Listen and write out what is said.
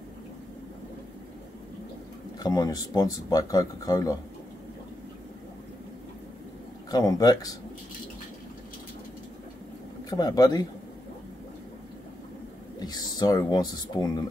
Come on, you're sponsored by Coca-Cola. Come on, Bex. Come out, buddy. He so wants to spawn them.